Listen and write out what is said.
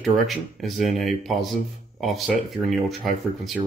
Direction is in a positive offset if you're in the ultra high frequency.